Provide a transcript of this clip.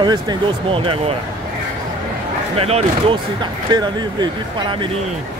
Ver se tem doce bom ali agora. Os melhores doces da Feira Livre de Paramirim.